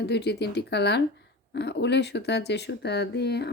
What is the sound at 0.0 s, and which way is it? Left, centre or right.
Speech, left.